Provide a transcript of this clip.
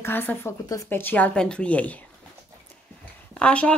Casă făcută special pentru ei. Așa.